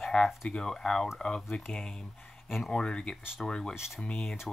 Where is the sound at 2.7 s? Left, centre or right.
Centre.